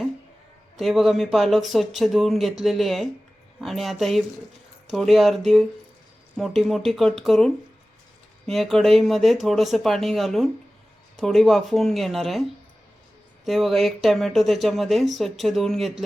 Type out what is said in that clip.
ते बघा, मी पालक स्वच्छ धुवून घेतलेली आहे आणि आता ही थोडी अर्धी मोठी मोठी कट करून मी या कढईमध्ये थोडंसं पाणी घालून थोडी वाफवून घेणार आहे. ते बघा, एक टॅमॅटो त्याच्यामध्ये स्वच्छ धुवून घेतले.